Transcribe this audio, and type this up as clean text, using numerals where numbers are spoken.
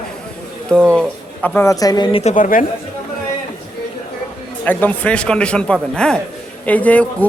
তো আপনারা চাইলে নিতে পারবেন, একদম ফ্রেশ কন্ডিশন পাবেন। হ্যাঁ, এই যে।